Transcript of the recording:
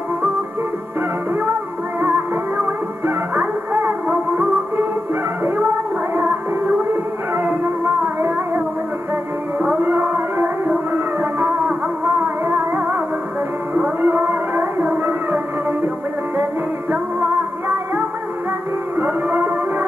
مبروك، اي والله يا حلوين عالخير مبروك، اي والله يا حلوين. الله يا يوم الخميس، الله يا يوم الخميس، الله يا يوم الخميس، الله يا يوم الخميس، يوم الخميس، الله يا يوم الخميس، الله.